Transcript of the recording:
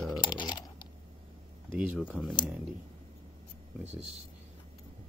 So these will come in handy. This is